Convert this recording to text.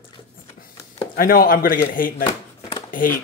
I know I'm going to get hate and hate.